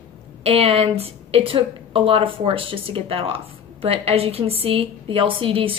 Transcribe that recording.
And it took a lot of force just to get that off. But as you can see, the LCD